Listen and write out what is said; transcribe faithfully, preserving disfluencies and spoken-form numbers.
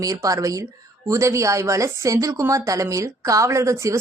மேற்பார்வையில் உதவி ஆய்வாளர் செந்தில்குமார் தலைமையில் காவலர்கள் சிவ.